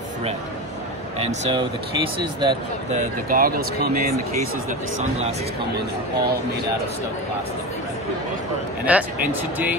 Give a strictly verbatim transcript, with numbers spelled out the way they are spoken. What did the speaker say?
Thread. And so the cases that the, the goggles come in, the cases that the sunglasses come in, are all made out of Stoked Plastic thread. And, Uh, and to date,